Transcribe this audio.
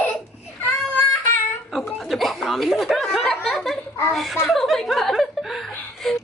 Oh god, they're popping on me. Oh my god.